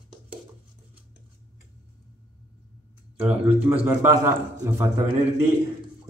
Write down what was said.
Allora, l'ultima sbarbata l'ho fatta venerdì.